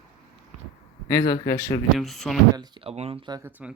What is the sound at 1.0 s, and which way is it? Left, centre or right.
Speech, centre.